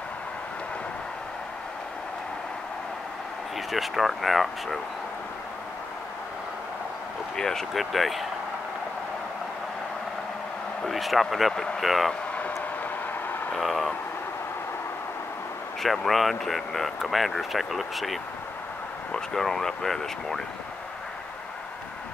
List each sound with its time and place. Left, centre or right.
3.5 s speech: centre
7.3 s speech: centre
10.8 s speech: centre
13.6 s speech: centre
15.8 s speech: centre